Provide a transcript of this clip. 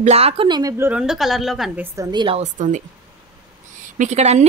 Black, navy blue రెండు కలర్లో కనిపిస్తుంది. ఇలా వస్తుంది మీకు ఇక్కడ అన్ని.